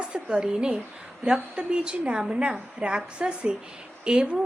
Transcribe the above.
કરીને રક્તબીજ નામના રાક્ષસે એવું.